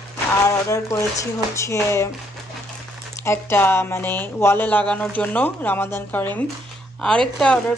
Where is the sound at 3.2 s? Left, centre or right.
Centre.